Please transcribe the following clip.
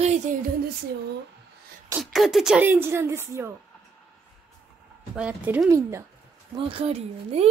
えているんですよ。キックアウトチャレンジなんですよ。わかってるみんな。わかるよね。